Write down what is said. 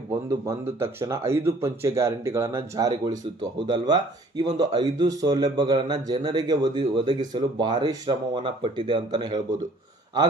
ಬಂದ ತಕ್ಷಣ 5 ಪಂಚ ಗ್ಯಾರಂಟಿಗಳನ್ನ ಜಾರಿಗೊಳಿಸಿತ್ತು, ಹೌದಲ್ವಾ? ಈ ಒಂದು 5 ಸೌಲಭ್ಯಗಳನ್ನ ಜನರಿಗೆ ಒದಗಿಸಲು ಭಾರಿ ಶ್ರಮವನ್ನ ಪಟ್ಟಿದೆ ಅಂತಾನೆ ಹೇಳ್ಬೋದು.